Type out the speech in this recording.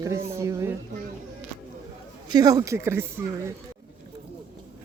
Красивые. Фиалки красивые.